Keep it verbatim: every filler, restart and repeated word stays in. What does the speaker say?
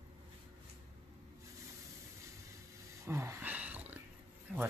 Oh, what?